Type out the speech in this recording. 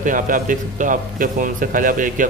तो यहाँ पे आप देख सकते हो आपके फ़ोन से खाली आप एक ही।